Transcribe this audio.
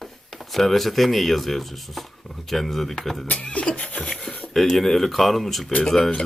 Sen reçeteye niye yazı yazıyorsun? Kendinize dikkat edin. Yeni öyle kanun mu çıktı? Eczaneci.